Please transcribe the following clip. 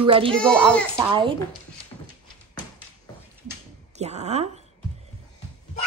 Ready to go outside? Yeah.